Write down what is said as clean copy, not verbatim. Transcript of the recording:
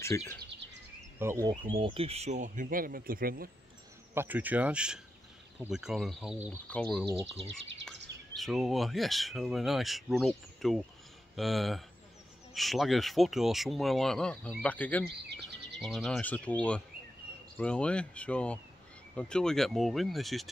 Electric locomotive, so environmentally friendly, battery charged, probably old colliery locos. So yes, have a nice run up to Slaggyford or somewhere like that and back again on a nice little railway. So until we get moving, this is